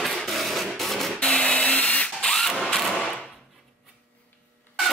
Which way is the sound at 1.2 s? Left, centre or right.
Centre.